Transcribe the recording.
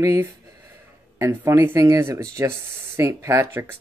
beef. And the funny thing is, it was just St. Patrick's